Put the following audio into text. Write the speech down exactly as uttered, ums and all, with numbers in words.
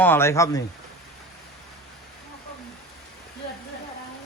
ม้ออะไรครับนี่ เลือดเลือด